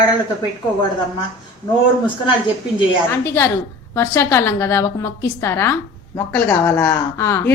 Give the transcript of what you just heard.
కోడళ్ళతో పెట్టుకోకూడదమ్మా, నోరు మూసుకుని వాళ్ళు చెప్పింది చేయాలి. ఆంటీ గారు, వర్షాకాలం కదా, ఒక మొక్క ఇస్తారా? మొక్కలు కావాలా? ఆ.